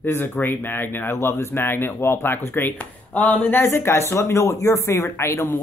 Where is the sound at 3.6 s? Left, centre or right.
Left.